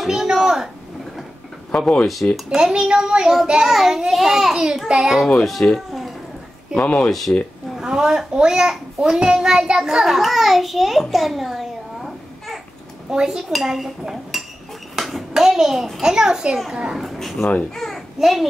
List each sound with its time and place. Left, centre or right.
0.0 s a woman's voice: centre
2.2 s a child's voice: left
2.5 s a child's voice: centre
5.3 s speech: centre
6.8 s speech: left
7.1 s speech: centre
7.7 s a child's voice: centre
13.1 s a child's voice: centre
16.9 s a child's voice: centre